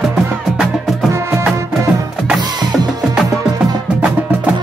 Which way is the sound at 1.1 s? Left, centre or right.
Right.